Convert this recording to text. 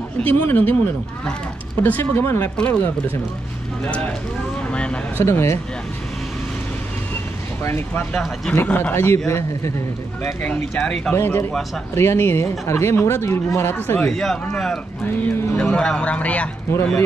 Ini timunnya dong, timunnya dong. Nah, pedasnya bagaimana? Levelnya bagaimana pedasnya, Bang? Lumayan lah. Sedang ya? Ya. Pokoknya nikmat dah, ajib. Nikmat ajib ya. Banyak yang dicari kalau bulan puasa. Riani ini ya. Harganya murah 7.500 lagi. Oh iya benar. Udah murah-murah meriah. Murah meriah.